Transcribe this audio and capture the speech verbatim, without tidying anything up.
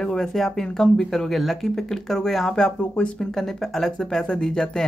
वैसे आप इनकम भी करोगे। लकी पे क्लिक करोगे, यहाँ पे आप लोगों को स्पिन करने पे अलग से पैसे दिए जाते हैं।